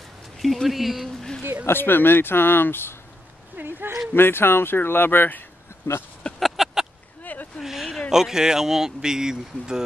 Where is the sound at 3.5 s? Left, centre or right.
Right.